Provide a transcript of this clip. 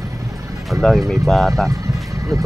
Ala, yung may bata. Ano?